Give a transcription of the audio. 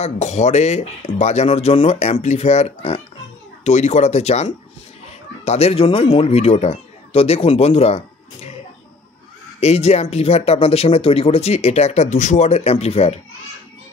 ঘরে বাজানোর জন্য অ্যাম্পলিফায়ার তৈরি করাতে চান তাদের জন্যই মূল ভিডিওটা। তো দেখুন বন্ধুরা, এই যে অ্যাম্পলিফায়ারটা আপনাদের সামনে তৈরি করেছি, এটা একটা 200 ওয়াটের অ্যাম্পলিফায়ার।